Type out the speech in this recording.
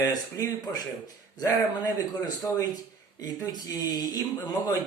Сплів і пошив. Зараз мене використовують, йдуть і молодь.